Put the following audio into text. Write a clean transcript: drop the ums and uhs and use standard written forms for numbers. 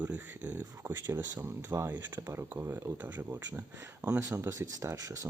Których w kościele są dwa jeszcze barokowe ołtarze boczne. One są dosyć starsze, są.